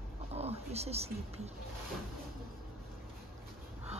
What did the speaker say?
Oh, you're so sleepy.